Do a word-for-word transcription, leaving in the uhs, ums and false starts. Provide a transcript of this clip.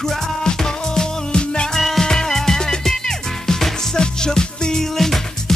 Cry all night. It's such a feeling.